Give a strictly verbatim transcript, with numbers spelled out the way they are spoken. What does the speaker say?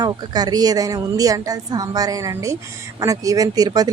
ఒక కర్రీ ఏదైనా ఉంది అంటే అది సాంబారేనండి. మనకి ఈవెన్ తిరుపతి.